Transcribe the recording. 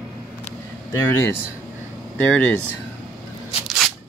There it is. There it is.